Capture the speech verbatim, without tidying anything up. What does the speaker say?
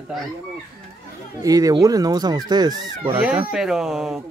Y de hule no usan ustedes por Bien, acá. Pero.